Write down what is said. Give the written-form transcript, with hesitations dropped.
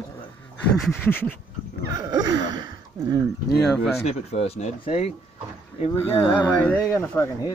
You snip it first, Ned. See? If we go that way, they're gonna fucking hit.